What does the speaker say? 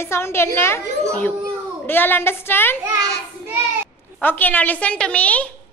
Sound என்ன? U. Do you all understand? Yes. Okay, now listen to me.